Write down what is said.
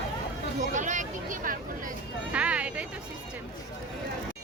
ঢোকালো একদিক দিয়ে, বার করলো একদিক। হ্যাঁ, এটাই তো সিস্টেম।